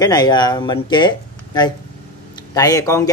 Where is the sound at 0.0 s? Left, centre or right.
Centre.